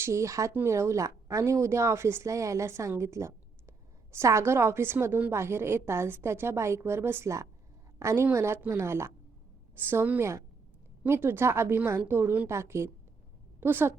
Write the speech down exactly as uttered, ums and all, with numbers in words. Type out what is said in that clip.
हात मिळवला आणि उद्या ऑफिसला यायला सांगितलं. सागर ऑफिसमधून बाहेर येताच त्याच्या बाईकवर बसला आणि मनात म्हणाला, सौम्या, मी तुझा अभिमान तोडून टाकेन. तू स्वतः.